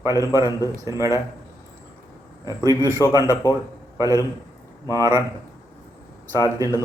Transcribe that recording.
പലരും പറയുന്നത് സിനിമയുടെ പ്രിവ്യൂ ഷോ കണ്ടപ്പോൾ പലരും മാറാൻ സാധ്യതയുണ്ടെന്ന്.